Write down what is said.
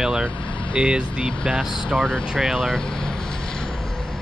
Is the best starter trailer.